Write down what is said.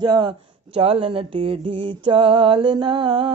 जा चालन टेढ़ी चालना।